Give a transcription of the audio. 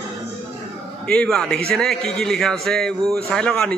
এইবাৰ দেখিছেনে কি কি লিখা আছে? এইবোৰ চাই লওক আৰু।